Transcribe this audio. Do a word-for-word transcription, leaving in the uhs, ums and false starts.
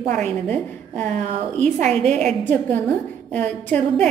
പറയുന്നത്. ഈ സൈഡ് എഡ്ജൊക്കെ ഒന്ന് ചെറുത്.